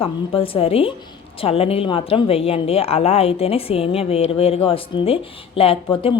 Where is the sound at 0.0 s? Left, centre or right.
Left.